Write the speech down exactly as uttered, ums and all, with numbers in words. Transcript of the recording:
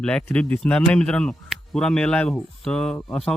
Black trip दिसणार नाही मित्रांनो, पुरा मेला आहे भाऊ. तर असा.